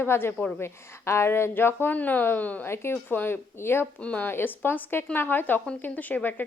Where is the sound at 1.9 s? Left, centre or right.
Left.